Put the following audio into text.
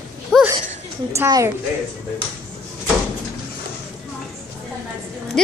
Whew, I'm tired.